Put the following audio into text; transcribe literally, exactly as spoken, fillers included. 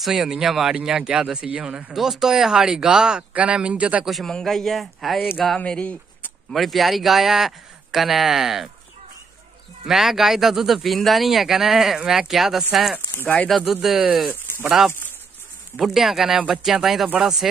ही होंदियां माड़ियां, क्या दस्सिए हुन। दोस्तों, एह् साढ़ी गां कन्नै मिंजो ते कुछ मंगा ही है। है एह् गां मेरी बड़ी प्यारी गां ऐ। कन्नै मैं गाय दा दुद्ध पींदा नहीं ऐ, कन्नै मैं क्या दस्सां, गाय दा दुद्ध बड़ा बुड्ढियां कन्नै बच्चें ताईं तां बड़ा।